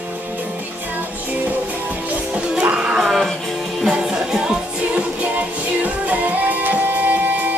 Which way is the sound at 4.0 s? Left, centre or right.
Centre.